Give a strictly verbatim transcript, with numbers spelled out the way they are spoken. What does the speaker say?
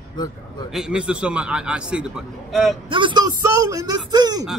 Look, look. Hey, Mister Sommer, I, I see the point. Uh, There is no soul in this team.